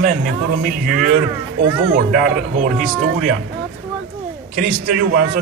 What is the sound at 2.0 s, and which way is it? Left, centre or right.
A man's voice, right.